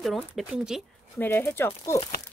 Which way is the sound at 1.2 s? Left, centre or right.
Left.